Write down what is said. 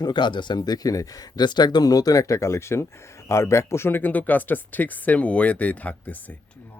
কাজ আছে, আমি দেখি নাই। ড্রেসটা একদম নতুন একটা কালেকশন। আর ব্যাক পোর্শনে কিন্তু কাজটা ঠিক সেম ওয়েতেই থাকতেছে।